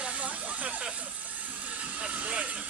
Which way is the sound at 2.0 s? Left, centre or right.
Right.